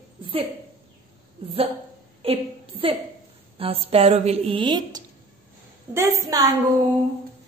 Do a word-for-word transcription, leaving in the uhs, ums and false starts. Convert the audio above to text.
Zip, z, ip, zip. Now sparrow will eat this mango.